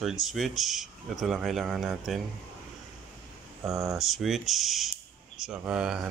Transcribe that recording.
Third switch, ito lang kailangan natin. Switch, tsaka.